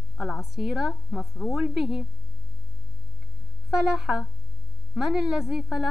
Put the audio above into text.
العصير مفعول به. فلح، من الذي فلح؟